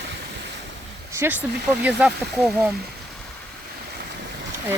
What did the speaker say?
Ще ж собі пов'язав такого.